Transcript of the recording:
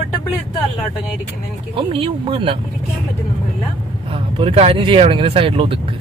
Comfortable ഇരുത്തല്ല കേട്ടോ ഞാൻ ഇരിക്കുന്നത്. എനിക്ക് ഇരിക്കാൻ പറ്റുന്നൊന്നുമില്ല. അപ്പൊ ഒരു കാര്യം ചെയ്യാം, എവിടെയെങ്കിലും സൈഡിൽ ഒതുക്ക്.